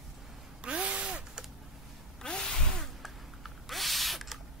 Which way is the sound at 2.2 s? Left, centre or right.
Centre.